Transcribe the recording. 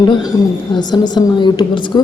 ಸಣ್ಣ ಸಣ್ಣ ಯೂಟ್ಯೂಬರ್ಸ್ಗೂ.